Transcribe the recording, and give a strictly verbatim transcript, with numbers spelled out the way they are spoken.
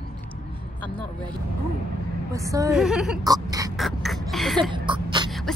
I'm not ready. Ooh, we're so... We're so...